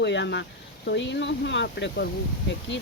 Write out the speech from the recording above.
હોય આમાં, તો એનું શું આપણે કરવું કે?